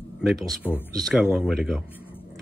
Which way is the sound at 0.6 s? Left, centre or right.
Centre.